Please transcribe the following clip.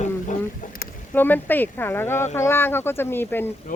โรแมนติกค่ะ แล้วก็ข้างล่างเขาก็จะมีเป็น